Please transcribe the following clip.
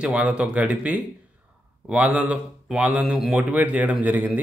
వాళ్ళతో గడిపి వాళ్ళను మోటివేట్ చేయడం జరిగింది.